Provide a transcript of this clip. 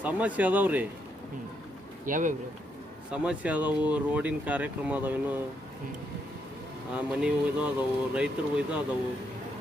ಸಮಸ್ಯೆ ಅದಾವ್ರಿ. ಯಾವ್ಯಾವ ರೀ? ಸಮಸ್ಯೆ ಅದಾವು, ರೋಡಿನ ಕಾರ್ಯಕ್ರಮ ಅದಾವ, ಇನ್ನು ಮನೆ ಇದು ಅದಾವು, ರೈತರು ಇದು ಅದಾವು.